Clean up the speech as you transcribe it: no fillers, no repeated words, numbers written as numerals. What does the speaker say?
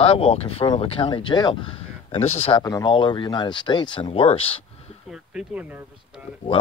Sidewalk in front of a county jail. And this is happening all over the United States and worse. People are nervous about it. Well,